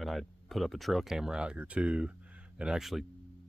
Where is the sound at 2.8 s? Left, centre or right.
Centre.